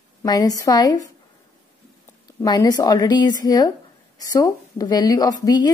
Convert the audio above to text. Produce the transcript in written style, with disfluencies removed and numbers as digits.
Minus 5, minus already is here, so the value of b